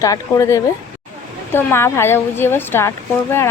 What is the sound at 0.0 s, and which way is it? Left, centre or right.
Speech, centre.